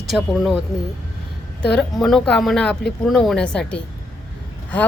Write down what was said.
इच्छा पूर्ण होत नाही. तर मनोकामना आपली पूर्ण होण्यासाठी हा.